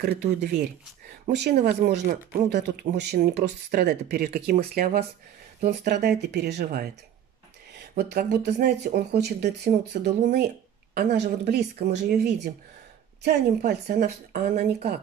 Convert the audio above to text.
Открытую дверь. Мужчина, возможно, ну да, тут мужчина не просто страдает, а какие мысли о вас, то он страдает и переживает. Вот как будто, знаете, он хочет дотянуться до луны, она же вот близко, мы же ее видим. Тянем пальцы, а она никак.